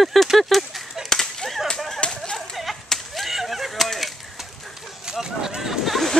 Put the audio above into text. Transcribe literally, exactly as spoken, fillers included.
That's brilliant. That's hilarious.